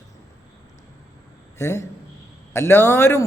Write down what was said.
എല്ലാവരും.